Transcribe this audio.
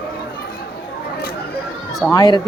So 1000.